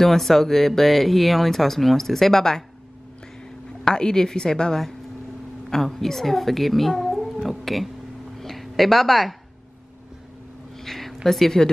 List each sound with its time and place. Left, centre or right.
0.0 s speech: centre
3.8 s speech: centre
5.7 s a woman's voice: centre
8.4 s a sound: centre
10.8 s a sound: centre
11.2 s speech: centre